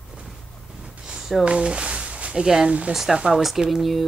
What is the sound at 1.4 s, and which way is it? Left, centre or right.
Speech, right.